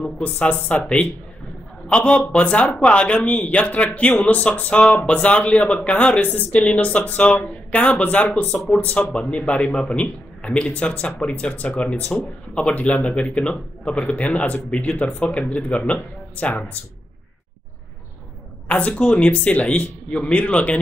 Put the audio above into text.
साथसाथै अब बजारको आगामी यात्रा के हुन सक्छ, बजारले अब कहाँ रेसिस्टेन्स लिन सक्छ, कहाँ बजारको सपोर्ट छ भन्ने बारेमा पनि हामीले चर्चा परिचर्चा गर्नेछौँ। अब ढिला नगरिकन तपाईहरुको ध्यान आजको भिडियोतर्फ केन्द्रित गर्न चाहन्छु। आजको नेप्सेलाई यो मेरो लगानी।